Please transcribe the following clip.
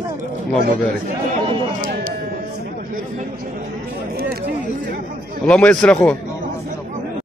اللهم بارك. اللهم يسر أخويا.